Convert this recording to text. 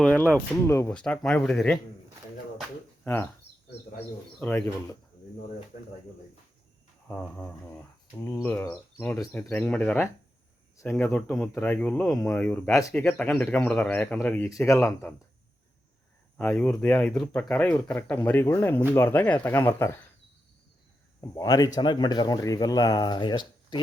ಎಲ್ಲ full stock ಮಾಡಿಬಿಟ್ಟಿದ್ದೀರಿ. ಹಾಂ, ರಾಗಿ ಹುಲ್ಲು. ರಾಗಿ ಹುಲ್ಲು. 250 ರಾಗಿ ಹುಲ್ಲು ಐತಿ. ಹಾಂ, ಫುಲ್ಲು ನೋಡಿರಿ ಸ್ನೇಹಿತರೆ, ಹೆಂಗೆ ಮಾಡಿದಾರೆ ಶೇಂಗಾದ ಹೊಟ್ಟು ಮತ್ತು ರಾಗಿ ಹುಲ್ಲು. ಇವ್ರು ಬ್ಯಾಸ್ಗೆಗೆ ತಗೊಂಡು ಇಟ್ಕೊಂಬಿಡ್ತಾರೆ, ಯಾಕಂದ್ರೆ ಈಗ ಸಿಗಲ್ಲ ಅಂತಂದು. ಇವ್ರದ್ದು ಇದ್ರ ಪ್ರಕಾರ ಇವ್ರು ಕರೆಕ್ಟಾಗಿ ಮರಿಗಳ್ನ ಮುಂದ್ವಾರದಾಗ ತಗೊಂಬರ್ತಾರೆ. ಭಾರಿ ಚೆನ್ನಾಗಿ ಮಾಡಿದಾರೆ ನೋಡ್ರಿ ಇವೆಲ್ಲ ಎಷ್ಟು.